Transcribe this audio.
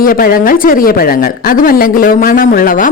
വലിയ പഴങ്ങൾ, ചെറിയ പഴങ്ങൾ, അതുമല്ലെങ്കിലോ മണമുള്ളവ,